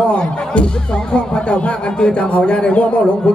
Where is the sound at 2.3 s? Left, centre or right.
Left.